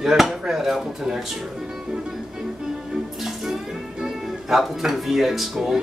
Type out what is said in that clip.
Yeah, I've never had Appleton Extra. Appleton VX Gold.